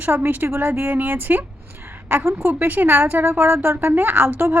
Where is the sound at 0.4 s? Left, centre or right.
Right.